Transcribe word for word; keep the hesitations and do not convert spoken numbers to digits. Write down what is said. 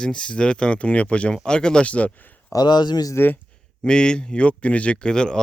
Sizlere tanıtımını yapacağım. Arkadaşlar, arazimizde meyil yok denecek kadar.